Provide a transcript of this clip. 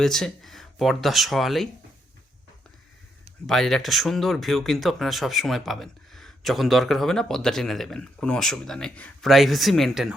রয়েছে পর্দা সরালেই বাইরের একটা সুন্দর ভিউ কিন্তু আপনারা সব সময় পাবেন। যখন দরকার হবে না পর্দা টেনে দেবেন, কোনো অসুবিধা নেই, প্রাইভেসি মেনটেন।